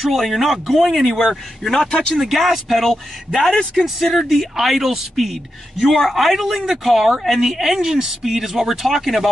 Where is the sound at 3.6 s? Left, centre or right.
Centre.